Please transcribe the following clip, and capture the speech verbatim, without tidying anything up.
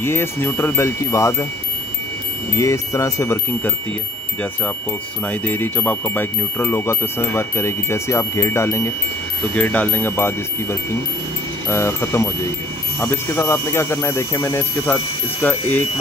ये इस neutral bell की आवाज़ है, ये इस तरह से वर्किंग करती है जैसे आपको सुनाई दे रही है। जब आपका बाइक न्यूट्रल होगा तो इसमें वर्क करेगी, जैसे आप गेयर डालेंगे तो गेयर डालने के बाद इसकी वर्किंग ख़त्म हो जाएगी। अब इसके साथ आपने क्या करना है, देखें मैंने इसके साथ इसका एक।